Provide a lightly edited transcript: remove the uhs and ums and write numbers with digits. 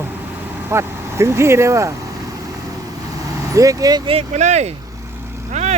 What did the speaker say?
ฮอดถึงที่เลยว่ะ อีก อีก อีก ไปเลย ไป